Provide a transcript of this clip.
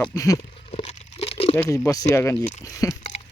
เดี๋ยวก็สิบ่เชื่อกันอีก